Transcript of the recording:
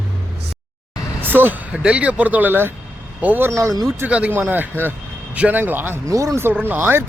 So டெல்லியை பொறுத்தவரையில் ஒவ்வொரு நாளும் 100க்கு அதிகமான ஜனங்களா, 100ன்னு சொல்கிறேன்னு.